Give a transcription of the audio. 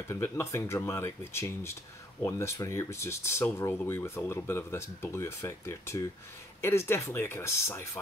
But nothing dramatically changed on this one here. It was just silver all the way with a little bit of this blue effect there too. It is definitely a kind of sci-fi.